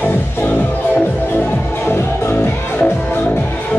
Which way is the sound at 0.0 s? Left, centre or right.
Left.